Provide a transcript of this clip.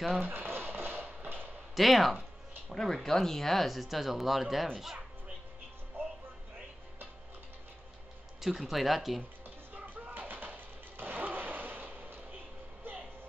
Come. Damn! Whatever gun he has, it does a lot of damage. Two can play that game.